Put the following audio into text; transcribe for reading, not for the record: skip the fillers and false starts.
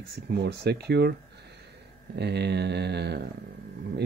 Makes it more secure. And